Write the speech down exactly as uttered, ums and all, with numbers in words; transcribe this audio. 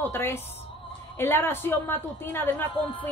tres. Es la oración matutina de una confianza.